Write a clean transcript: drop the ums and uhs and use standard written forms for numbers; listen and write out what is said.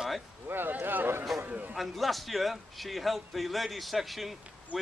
Well done. And last year she helped the ladies section.